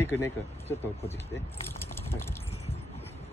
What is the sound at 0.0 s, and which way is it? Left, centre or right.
Speech, centre.